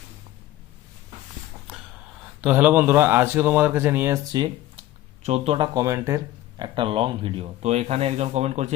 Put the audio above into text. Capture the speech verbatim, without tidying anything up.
তো হ্যালো বন্ধুরা, আজকে তোমাদের কাছে নিয়ে এসেছি চোদ্দোটা কমেন্টের একটা লং ভিডিও। তো এখানে একজন কমেন্ট করছে।